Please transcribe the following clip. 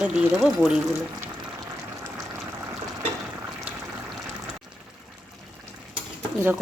দিয়ে দেবো বড়িগুলো। এরকম।